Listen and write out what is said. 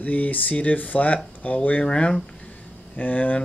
Seated flat all the way around, and